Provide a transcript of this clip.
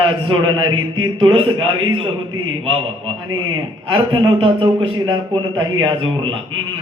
सोडणारी ती तुळस गावीच होती. वा वा वा. आणि अर्थ नव्हता चौकशीला कोणताही आज उरला.